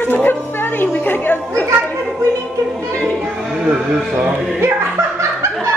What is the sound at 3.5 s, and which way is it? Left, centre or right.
Music, right.